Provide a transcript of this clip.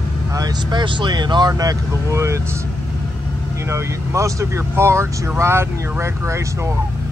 Especially in our neck of the woods. You know, most of your parks, your riding, your recreational